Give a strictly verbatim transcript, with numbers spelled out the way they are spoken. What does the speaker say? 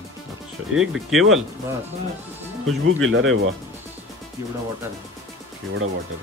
अच्छा, एक केवल बस। खुशबू के लिए। अरे वाह, केवड़ा वाटर। केवड़ा वाटर।